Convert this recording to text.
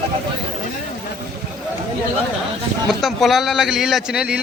మొత్తం పొలాలకి నీళ్ళు వచ్చినాయి. నీళ్ళు.